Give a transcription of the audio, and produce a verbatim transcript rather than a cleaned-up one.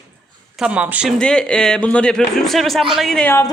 Tamam, şimdi e, bunları yapıyoruz. Yunus Emre, sen bana yine yardım